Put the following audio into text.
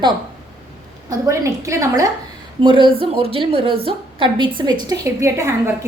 കേട്ടോ. അതുപോലെ നെക്കിൽ നമ്മൾ മിറേഴ്സും ഒറിജിനൽ മിറേഴ്സും കട്ട് ബീഡ്സും വെച്ചിട്ട് ഹെവി ആയിട്ട് ഹാൻഡ് വർക്ക്.